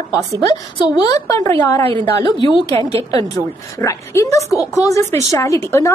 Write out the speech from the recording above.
Possible. So work பண்ற யாரா இருந்தாலும் you can get enroll, right? இந்த கோர்ஸ் ஸ்பெஷாலிட்டி.